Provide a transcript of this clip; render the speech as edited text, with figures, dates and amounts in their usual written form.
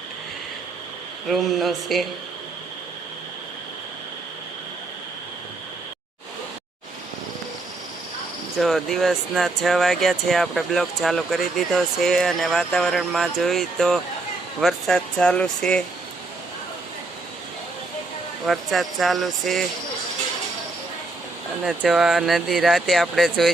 રૂમનો છે. જો દિવસના 6 વાગ્યા છે, આપણે બ્લોગ ચાલુ કરી દીધો છે અને વાતાવરણમાં જોઈ તો વરસાદ ચાલુ છે, વરસાદ ચાલુ છે. અને જો આ નદી રાતે આપણે જોઈ.